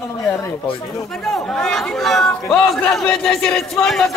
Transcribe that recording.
Nangyari? Oh, graduate na si Richmond.